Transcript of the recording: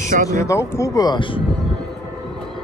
Isso aqui é da Cubo, eu acho.